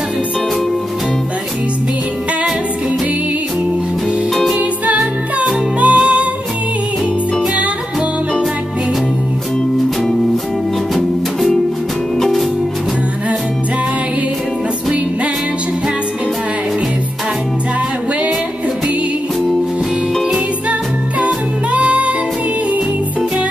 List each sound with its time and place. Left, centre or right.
4.6 s music: right
11.0 s music: centre
21.7 s music: right